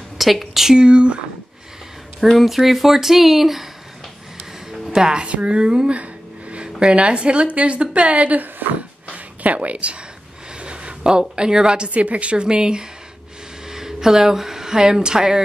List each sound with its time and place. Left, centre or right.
0.2 s speech: centre
0.7 s a woman's voice: right
2.2 s speech: centre
4.6 s music: centre
5.3 s a woman's voice: right
8.6 s speech: right
9.1 s a sound: right
10.6 s a woman's voice: right
12.0 s a woman's voice: right; by 15.4 s centre